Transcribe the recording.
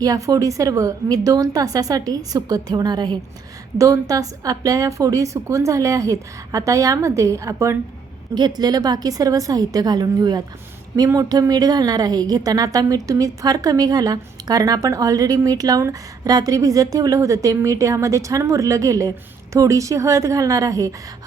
या फोडी सर्व मी 2 तासासाठी सुकत ठेवणार आहे. 2 तास आपल्या या फोडी सुकून झाल्या आहेत. आता यामध्ये आपण घेतलेलं बाकी सर्व साहित्य घालून घेऊयात. मी मोठं मीठ घालणार आहे. घेताना आता मीठ तुम्ही फार कमी घाला, कारण आपण ऑलरेडी मीठ लावून रात्री भिजत ठेवलं होतं, ते मीठ यामध्ये छान मुरलं गेलं आहे. थोडीशी हळद घालणार आहे.